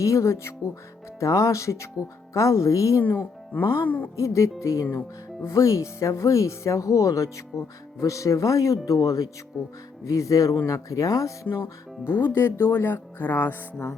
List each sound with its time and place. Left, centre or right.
0.0 s speech: left
3.0 s a woman's voice: left
4.2 s speech: left
4.9 s speech: left
9.5 s speech: centre
10.0 s speech: left
11.5 s speech: left
12.1 s speech: left